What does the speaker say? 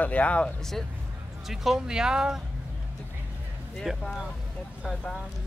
The R, is it? Do you call them the R? The FR, F-Type R?